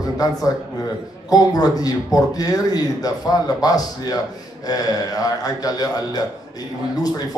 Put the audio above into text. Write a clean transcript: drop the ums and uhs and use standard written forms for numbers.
Rappresentanza congrua di portieri, da Falla, Bassi, anche alle illustri.